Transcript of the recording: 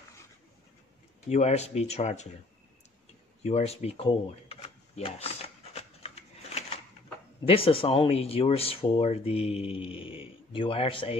USB charger, USB cord. Yes. This is only used for the USA.